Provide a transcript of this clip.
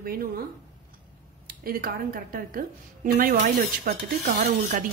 வேணும்னா இது காரம் கரெக்டாக இருக்குது. இந்த மாதிரி வாயில் வச்சு பார்த்துட்டு காரம் உங்களுக்கு அதிகம்.